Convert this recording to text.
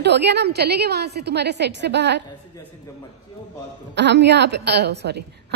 हो गया ना, हम चले गए वहां से तुम्हारे सेट से बाहर। ऐसे जैसे जब मर्जी हो बात करो। हम यहाँ पे, सॉरी।